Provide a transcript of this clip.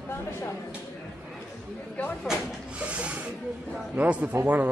Barbershop. Going for it. Asked for one of